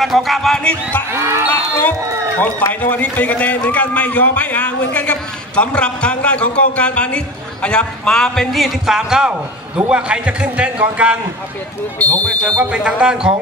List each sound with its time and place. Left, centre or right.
0.0 s music: centre
1.1 s speech: right
1.5 s a man's voice: left; by 11.1 s centre
12.0 s speech: centre
12.6 s a man's voice: centre